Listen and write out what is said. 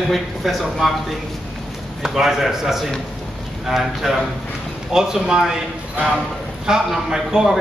Professor of Marketing, advisor at Sasin, and also my partner, my co-organizer.